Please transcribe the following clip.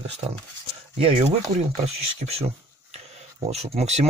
Достану. Я ее выкурил практически всю. Вот, чтобы максимально.